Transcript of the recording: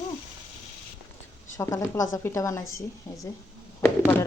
সকালে প্লাজা পিঠা বানাইছি, এই যে।